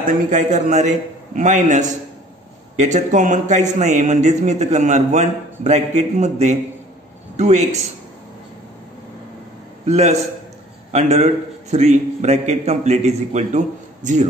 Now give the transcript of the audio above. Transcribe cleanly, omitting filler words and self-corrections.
आता मी काय करणार आहे? मायनस, याच्यात कॉमन काहीच नाही आहे, म्हणजेच मी इथं करणार one ब्रॅकेटमध्ये two x plus under root three bracket complete is equal to zero.